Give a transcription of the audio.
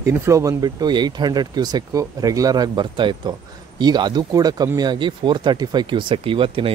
Inflow ಬಂದ್ಬಿಟ್ಟು 800 cusec regular ಆಗಿ ಬರ್ತಾ ಇತ್ತು. ಈಗ ಅದು ಕೂಡ ಕಮ್ಮಿಯಾಗಿ 435 ಕ್ಯೂಸೆಕ್ ಇವತ್ತಿನ.